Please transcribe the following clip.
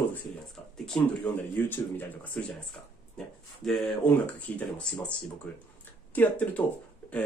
ードしてるじゃないですか。で、Kindle 読んだり YouTube 見たりとかするじゃないですか。ね。で、音楽聴いたりもしますし、僕。ってやってると、